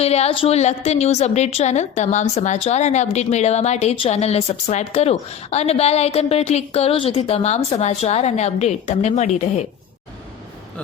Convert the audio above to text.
જોઈ રહ્યા છો લખત news update channel. તમામ સમાચાર અને અપડેટ મેળવવા માટે ચેનલને સબસ્ક્રાઇબ કરો અને બેલ આઇકન પર ક્લિક કરો, જેથી તમામ સમાચાર અને અપડેટ તમને મળી રહે.